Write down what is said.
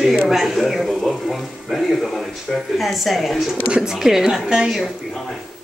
Here, right here. Of a loved one, many of them unexpected. How's that? That's good. Right there. Behind.